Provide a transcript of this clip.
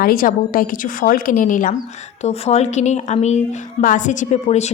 বাড়ি যাব, তাই কিছু ফল কিনে নিলাম। তো ফল কিনে আমি বাসে চেপে পড়েছিলাম।